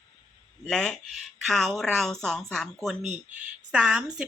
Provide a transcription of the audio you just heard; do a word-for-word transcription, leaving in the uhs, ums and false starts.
และเขาเราสองสามคนมีสามสิบ